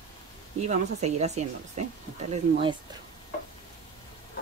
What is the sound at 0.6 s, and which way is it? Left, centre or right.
Speech, right.